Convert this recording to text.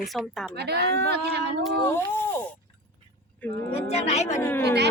ส้มตำ มาเด้อ กินน้ำมัน เป็นจังไดบัดนี้ เป็นได